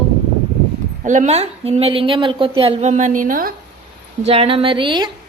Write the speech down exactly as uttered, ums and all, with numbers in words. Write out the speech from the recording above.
ಅಲ್ಲಮ್ಮ, ಇನ್ಮೇಲೆ ಹಿಂಗೆ ಮಲ್ಕೋತೀಯ ಅಲ್ವಮ್ಮ ನೀನು, ಜಾಣ ಮರಿ?